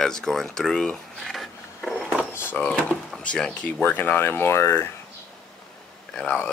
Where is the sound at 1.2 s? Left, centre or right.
Centre.